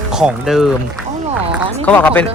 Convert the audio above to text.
ของเดิม อ๋อเหรอ เขาบอกว่าเป็น